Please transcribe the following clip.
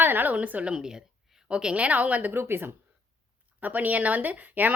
அதனால் ஒன்றும் சொல்ல முடியாது. ஓகேங்களா? ஏன்னா அவங்க அந்த குரூப்பிசம். அப்போ நீ என்னை வந்து